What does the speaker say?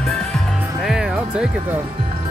Man, I'll take it though.